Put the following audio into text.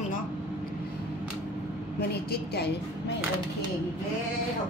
เนาะ มื้อนี้จิตใจไม่โอเคอีกแล้ว